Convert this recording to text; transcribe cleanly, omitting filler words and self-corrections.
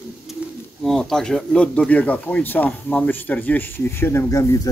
No, także lot dobiega końca. Mamy 47 gębic.